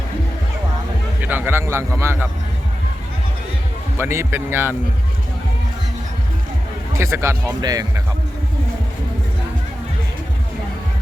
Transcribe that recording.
พี่น้องกำลังลังเข้ามาครับ วันนี้เป็นงาน เทศกาลหอมแดงนะครับ